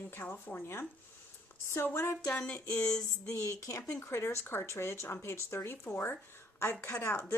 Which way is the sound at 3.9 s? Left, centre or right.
Left.